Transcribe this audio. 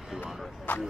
200.